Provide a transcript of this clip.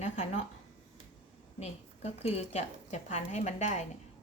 นะคะเนาะ นี่ก็คือจะพันให้มันได้เนี่ย